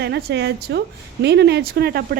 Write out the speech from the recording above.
అయినా చేయొచ్చు. నేను నేర్చుకునేటప్పుడు.